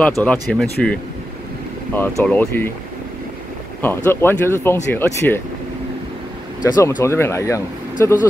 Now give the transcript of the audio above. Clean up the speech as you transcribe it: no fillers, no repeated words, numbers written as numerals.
要走到前面去，走楼梯，好，这完全是风险，而且假设我们从这边来一样，这都是。